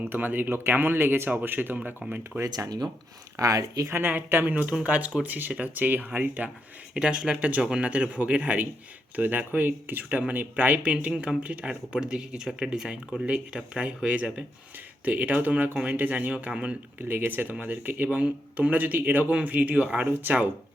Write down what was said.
তোমাদের এগুলো কেমন লেগেছে অবশ্যই তোমরা কমেন্ট করে জানিও। আর এখানে একটা আমি নতুন কাজ করছি, সেটা হচ্ছে এই হাঁড়িটা। এটা আসলে একটা জগন্নাথের ভোগের হাঁড়ি। তো দেখো, এই কিছুটা মানে প্রায় পেন্টিং কমপ্লিট, আর উপরের দিকে কিছু একটা ডিজাইন করলেই এটা প্রায় হয়ে যাবে। তো এটাও তোমরা কমেন্টে জানিও কেমন লেগেছে তোমাদেরকে, এবং তোমরা যদি এরকম ভিডিও আরও চাও।